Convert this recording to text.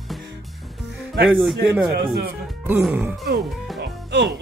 Nice. How do you like them apples? Joseph. Oh, oh, oh.